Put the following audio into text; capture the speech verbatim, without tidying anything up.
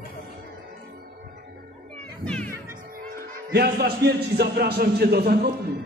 Gwiazda Śmierci, zapraszam cię do zakonu.